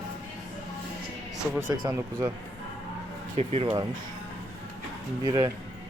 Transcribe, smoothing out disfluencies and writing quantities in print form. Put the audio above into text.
0.89'a kefir varmış. 1'e.